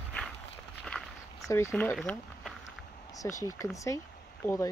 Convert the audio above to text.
So we can work with that. So she can see all those.